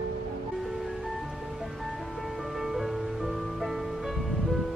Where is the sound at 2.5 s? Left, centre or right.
Centre.